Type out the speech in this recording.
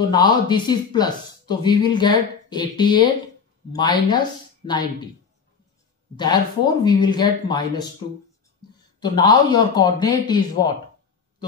So now this is plus. So we will get 88 minus 90. Therefore we will get minus 2. So now your coordinate is what? So